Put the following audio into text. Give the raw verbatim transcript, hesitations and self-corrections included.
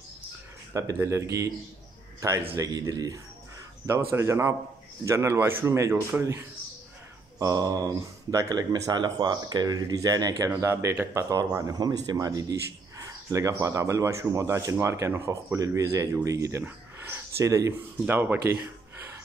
دا پې د لرګي tiles لګېدلي دي. دا ورسره جناب general washroom یې جوړ کړی دی. دا که لږ مثال خوا که design یې کړي، نو دا بیټک په طور باندې هم استعمالېدی شي. لږه خوا دا بل washroom، او دا چې نوار کړي نو ښه ښکلی لوی ځای جوړېږي دی نه. صحیح دی. دا به پکې.